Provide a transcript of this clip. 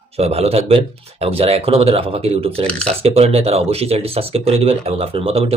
সবাই ভালো থাকবেন এবং যারা এখনও আমাদের রাফা ফাকির ইউটিউব চ্যানেলটি সাবস্ক্রাইব করেন নাই, তারা অবশ্যই চ্যানেলটি সাবস্ক্রাইব করে দিবেন এবং আপনার মতামত।